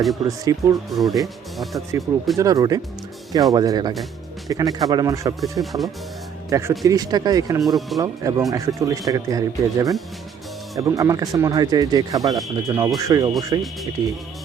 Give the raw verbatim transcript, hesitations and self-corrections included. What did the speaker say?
গাজীপুরের শ্রীপুর রোডে, অর্থাৎ শ্রীপুর উপজেলা রোডে কেওয়া বাজার এলাকায়। এখানে খাবারের মান সব কিছুই ভালো। তো একশো তিরিশ টাকায় এখানে মোরগ পোলাও এবং একশো চল্লিশ টাকা তেহারি পেয়ে যাবেন। এবং আমার কাছে মনে হয় যে যে খাবার আপনাদের জন্য অবশ্যই অবশ্যই এটি।